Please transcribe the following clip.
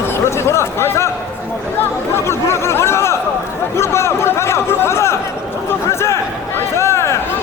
그렇지, 돌아. 나이스. 무릎, 무릎, 무릎, 무릎, 머리 박아. 무릎 박아, 무릎 박아, 무릎 박아. 그렇지. 나이스.